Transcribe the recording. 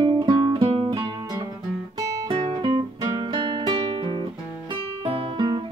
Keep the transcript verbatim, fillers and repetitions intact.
(no speech)